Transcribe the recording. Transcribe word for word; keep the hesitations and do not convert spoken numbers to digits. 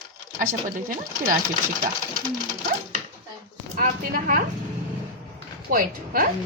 अशा पद्धतीनं तिरळा टीप शिका. आरतीनं हा पॉईंट. हां.